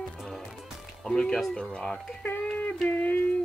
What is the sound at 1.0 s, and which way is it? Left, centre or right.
Speech, centre.